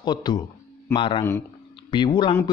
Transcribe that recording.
Waspada marang piwulang.